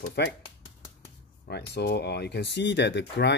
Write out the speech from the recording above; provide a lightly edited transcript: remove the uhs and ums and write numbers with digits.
Perfect. Right, so you can see that the grind